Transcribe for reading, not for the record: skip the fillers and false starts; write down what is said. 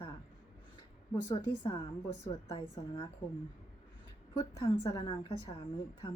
บทสวดที่ 3 บทสวดไตรสรณคมน์ Buddhaṃ saraṇaṃ gacchāmi.